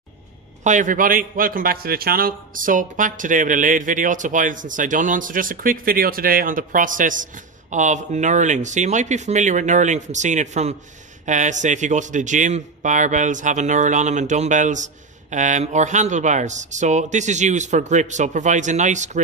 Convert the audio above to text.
Hi everybody, welcome back to the channel. So back today with a lathe video. It's a while since I've done one, so just a quick video today on the process of knurling. So you might be familiar with knurling from seeing it from say if you go to the gym, barbells have a knurl on them and dumbbells, or handlebars. So this is used for grip, so it provides a nice grip.